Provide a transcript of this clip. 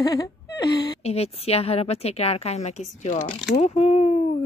Evet, siyah araba tekrar kaymak istiyor. Uhu.